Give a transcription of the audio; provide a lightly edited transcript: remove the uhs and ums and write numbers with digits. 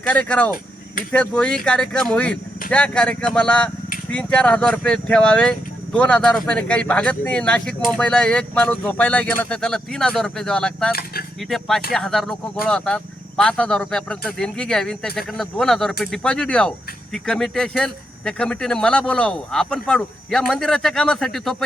कार्य करावं. इथे जोही कार्यक्रम होईल त्या कार्यक्रमाला 3-4 हजार रुपये ठेवावे. 2000 रुपयाने काही भागत नाही. नाशिक मुंबईला एक माणूस झोपायला गेला तर त्याला 3000 रुपये द्यावे लागतात. इथे 500-1000 लोक गोळा होतात. 5000 रुपयापर्यंत देणगी घ्यावी आणि त्याच्याकडनं 2000 रुपये डिपॉझिट घ्यावं. ती कमिटी असेल, त्या कमिटीने मला बोलावं, आपण पाडू या मंदिराच्या कामासाठी तो.